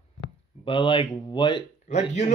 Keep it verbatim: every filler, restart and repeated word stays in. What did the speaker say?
But like what? Like you know.